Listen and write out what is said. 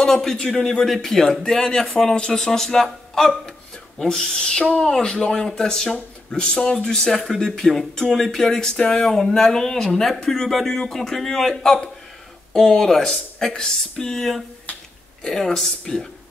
Amplitude au niveau des pieds. Une dernière fois dans ce sens-là. Hop, on change l'orientation, le sens du cercle des pieds. On tourne les pieds à l'extérieur, on allonge, on appuie le bas du dos contre le mur et hop, on redresse. Expire et inspire.